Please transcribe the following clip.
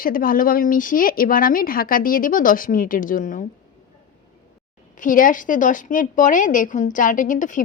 সাথে ভালোভাবে মিশিয়ে এবার আমি ঢাকা দিয়ে দেব 10 মিনিটের জন্য। ফিরে আসতে 10 মিনিট পরে দেখুন চালটা কিন্তু